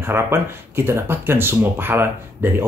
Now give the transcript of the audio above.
Harapan kita dapatkan semua pahala dari